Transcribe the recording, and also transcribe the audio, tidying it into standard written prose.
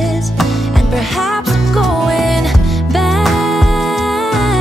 And perhaps I'm going back.